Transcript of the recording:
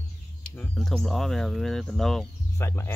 មិនធំល្អវាតំណង សាច់មក។